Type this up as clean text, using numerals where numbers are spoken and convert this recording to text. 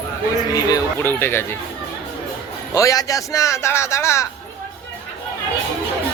সিঁড়ি বেয়ে উপরে উঠে গেছে। ওই আর যাস না, দাঁড়া দাঁড়া।